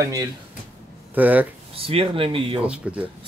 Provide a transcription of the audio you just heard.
Карамель. Так. Сверлим ее. Господи.